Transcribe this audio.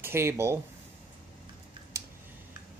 Cable.